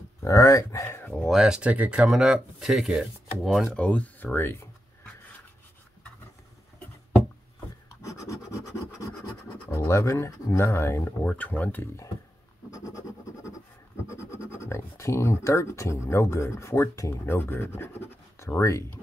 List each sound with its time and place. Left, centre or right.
0.2 s speech: left
1.2 s speech: centre
3.7 s speech: centre
8.2 s rub: left
9.7 s speech: left
12.7 s a sound: left
14.1 s speech: left
17.3 s speech: left